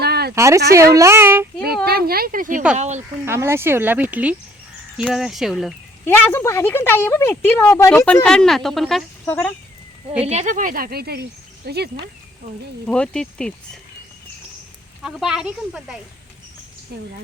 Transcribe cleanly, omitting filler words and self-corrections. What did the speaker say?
अरे शेवला. भेटता या इकडे शेवला वलकून. आम्हाला शेवला भेटली. ही बघा शेवलं. हे अजून बारीक ताई, हे बघ भेटतील भाऊ. तो पण काढ ना, तो पण काढ. पकडा. याचा फायदा काहीतरी तशीच ना. हो, तीच तीच. अगं बारीक पण ताई. शेवला.